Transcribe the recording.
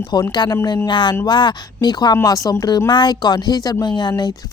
ผลการดำเนินงานว่ามีความเหมาะสมหรือไม่ก่อนที่จะดำเนินงานใน